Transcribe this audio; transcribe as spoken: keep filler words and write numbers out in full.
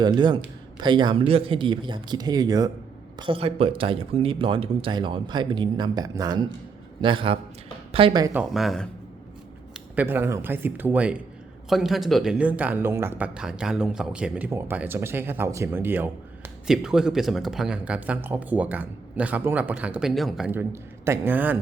ตือนเรื่องพยายามเลือกให้ดีพยายามคิดให้เยอะๆค่อยๆเปิดใจอย่าเพิ่งรีบร้อนอย่าเพิ่งใจร้อนไพ่ใบนี้แนะนำแบบนั้น นะครับไพ่ใบต่อมา เป็นพลังของไพ่สิบถ้วย ค่อนข้างจะโดดเด่นเรื่องการลงหลักปักฐานการลงเสาเข็มที่ผมบอกไปอาจจะไม่ใช่แค่เสาเข็มอย่างเดียว สิบถ้วยคือเปรียบเสมือนกับพลังงานของการสร้างครอบครัวกันนะครับลงหลักปักฐานก็เป็นเรื่องของการแต่งงาน